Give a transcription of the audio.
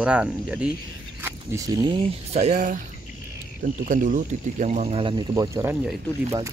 Jadi di sini saya tentukan dulu titik yang mengalami kebocoran, yaitu di bagian.